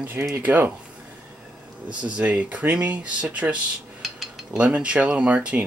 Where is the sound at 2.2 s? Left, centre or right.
Centre.